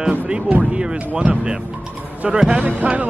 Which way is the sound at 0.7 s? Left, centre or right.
Right.